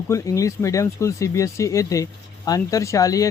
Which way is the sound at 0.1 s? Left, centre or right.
Centre.